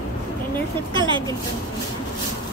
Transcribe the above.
Kena suka lagi.